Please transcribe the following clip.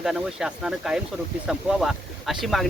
व शासनानं कायमस्वरूपी संपवावा अशी मागणी.